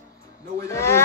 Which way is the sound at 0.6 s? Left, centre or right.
Centre.